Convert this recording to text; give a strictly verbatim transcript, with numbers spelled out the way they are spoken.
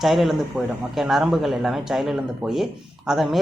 செயலிழந்து போயிடும். ஓகே, நரம்புகள் எல்லாமே செயலிழந்து போய் அதை.